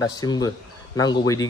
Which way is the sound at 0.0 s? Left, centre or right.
Centre.